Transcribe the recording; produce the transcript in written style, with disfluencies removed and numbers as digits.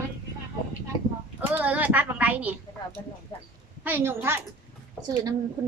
เออ ตัดบางใดนี่ ให้หนุ่มท่าน ซื้อนำคุณ